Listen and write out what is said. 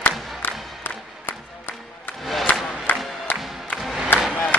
That song by Matt.